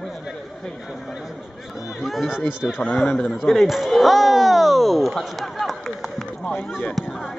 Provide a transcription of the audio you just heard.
He's still trying to remember them as well. Get in. Oh! Yeah.